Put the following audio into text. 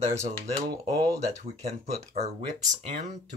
There's a little hole that we can put our whips in to